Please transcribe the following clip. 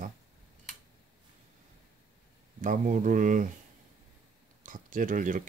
나무를 각재를 이렇게.